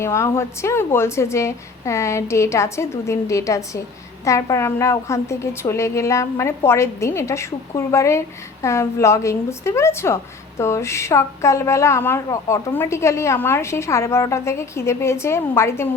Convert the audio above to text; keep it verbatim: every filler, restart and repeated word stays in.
নেওয়া হচ্ছে। ওই বলছে যে ডেট আছে, দুদিন ডেট আছে। তারপর আমরা ওখান থেকে চলে গেলাম, মানে পরের দিন, এটা শুক্রবারের ভ্লগিং, বুঝতে পেরেছো তো? সকালবেলা আমার অটোমেটিক্যালি আমার সেই সাড়ে বারোটা থেকে খিদে পেয়েছে, বাড়িতে।